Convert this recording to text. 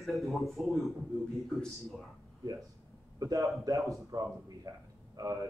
That the workflow will be pretty similar. Yes, but that was the problem that we had.